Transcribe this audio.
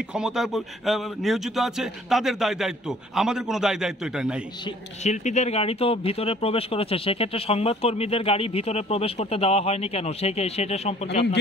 ক্ষমতায় নিয়োজিত আছে তাদের দায় দায়িত্ব, আমাদের কোনো দায় দায়িত্ব এটা নাই। শিল্পীদের গাড়ি তো ভিতরে প্রবেশ করেছে, সেক্ষেত্রে সংবাদকর্মীদের গাড়ি ভিতরে প্রবেশ করতে দেওয়া হয়নি কেন? সেটা সম্পর্কে।